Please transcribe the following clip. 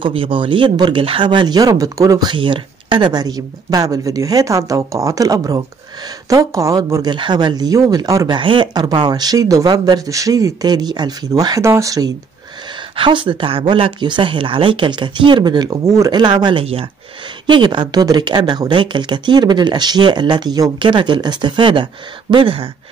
يا مواليد برج الحمل، يا رب تكونوا بخير. أنا مريم بعمل فيديوهات عن توقعات الأبراج. توقعات برج الحمل ليوم الأربعاء 24 نوفمبر تشرين الثاني 2021. حسن تعاملك يسهل عليك الكثير من الأمور العملية. يجب أن تدرك أن هناك الكثير من الأشياء التي يمكنك الاستفادة منها.